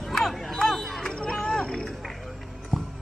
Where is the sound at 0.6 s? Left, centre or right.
Centre.